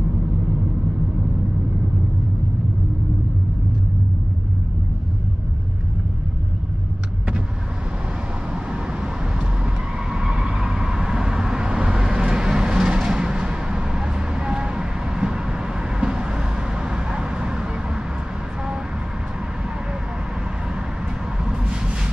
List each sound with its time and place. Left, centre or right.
10.1 s vehicle: centre